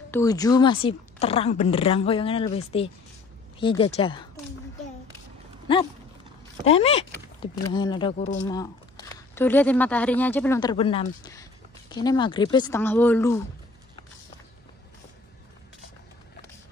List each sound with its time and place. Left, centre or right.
0.1 s speech: centre
6.7 s speech: centre